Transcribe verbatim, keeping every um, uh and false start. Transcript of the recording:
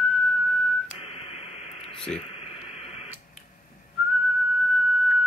See.